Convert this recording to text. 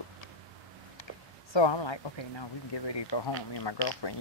So I'm like, okay, now we can get ready to go home, me and my girlfriend.